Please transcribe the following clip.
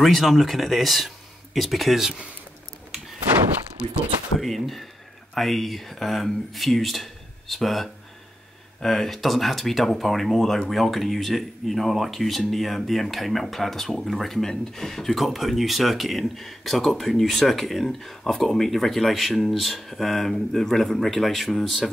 The reason I'm looking at this is because we've got to put in a fused spur. It doesn't have to be double pole anymore, though we are going to use it. You know, I like using the MK Metalclad, that's what we're going to recommend. So we've got to put a new circuit in, because I've got to put a new circuit in, I've got to meet the regulations, the relevant regulations